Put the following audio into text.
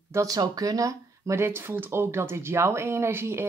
Dat zou kunnen, maar dit voelt ook dat dit jouw energie